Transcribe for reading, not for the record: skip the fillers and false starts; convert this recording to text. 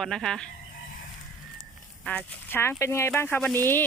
นะคะ ช้างเป็นไงบ้างคะวันนี้